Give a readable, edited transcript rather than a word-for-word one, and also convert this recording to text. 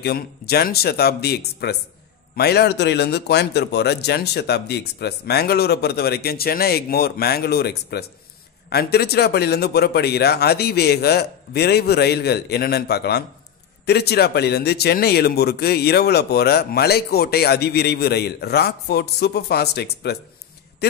Jan Shatabdi express. மயிலாடுதுறையிலேருந்து Coimbatore போகிற Jan Shatabdi express. மங்களூரை பொறுத்த வரைக்கும் சென்னை எக்மோர் மங்களூர் எக்ஸ்பிரஸ். அண்ட் திருச்சிராப்பள்ளியிலேருந்து புறப்படுகிற அதிவேக விரைவு ரயில்கள் என்னென்னு பார்க்கலாம். திருச்சிராப்பள்ளியிலேருந்து சென்னை எழும்பூருக்கு இரவுல போகிற மலைக்கோட்டை அதிவிரைவு ரயில் Rockfort super fast express.